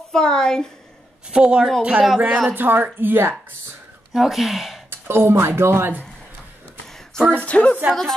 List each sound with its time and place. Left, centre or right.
0.1 s a woman's voice: centre
1.3 s a woman's voice: centre
2.5 s a woman's voice: right
4.1 s speech: centre
4.8 s speech: right
7.3 s speech: left